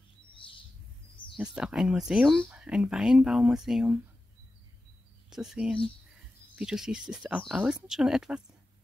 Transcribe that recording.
Hier ist auch ein Museum, ein Weinbaumuseum zu sehen. Wie du siehst, ist auch außen schon etwas.